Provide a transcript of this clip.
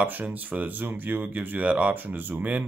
Options for the zoom view, it gives you that option to zoom in.